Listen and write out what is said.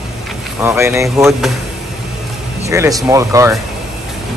Okay na yung hood. It's really a small car.